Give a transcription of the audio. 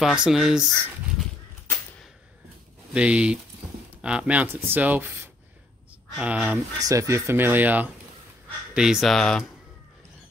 Fasteners, the mount itself. So if you're familiar, these are